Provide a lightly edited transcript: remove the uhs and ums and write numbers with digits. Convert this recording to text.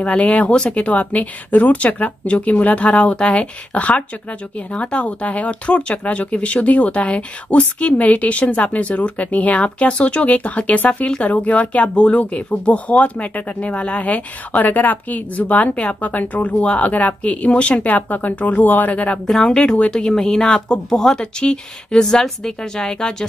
वाले हैं। हो सके तो आपने रूट चक्रा जो कि मूलाधारा होता है, हार्ट चक्रा जो कि अनाहता होता है और थ्रोट चक्रा जो कि विशुद्धि होता है, उसकी मेडिटेशंस आपने जरूर करनी है। आप क्या सोचोगे, कहाँ कैसा फील करोगे और क्या बोलोगे, वो बहुत मैटर करने वाला है। और अगर आपकी जुबान पे आपका कंट्रोल हुआ, अगर आपके इमोशन पे आपका कंट्रोल हुआ और अगर आप ग्राउंडेड हुए तो ये महीना आपको बहुत अच्छी रिजल्ट्स देकर जाएगा।